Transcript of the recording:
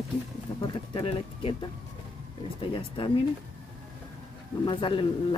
Aquí, esta falta quitarle la etiqueta. Pero esta ya está, miren. Nomás darle la